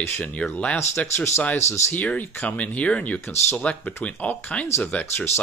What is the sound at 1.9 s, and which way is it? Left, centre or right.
Speech, left.